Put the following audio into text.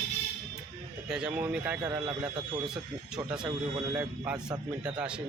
तर त्याच्यामुळे मी काय करायला लागलो, आता थोडंसं छोटासा व्हिडिओ बनवला आहे 5-7 मिनटाचा असे.